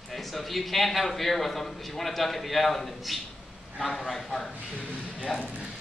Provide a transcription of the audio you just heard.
Okay, so if you can't have a beer with them, if you want to duck at the alley, then not the right partner. Yeah?